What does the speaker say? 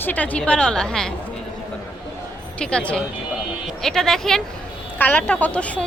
সেটা জিপারওয়ালা, হ্যাঁ ঠিক আছে। এটা দেখেন কালারটা কত সুন্দর।